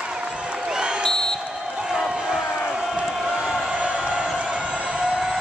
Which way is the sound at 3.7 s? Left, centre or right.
Right.